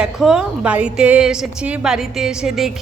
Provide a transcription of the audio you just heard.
দেখো বাড়িতে এসেছি, বাড়িতে এসে দেখি।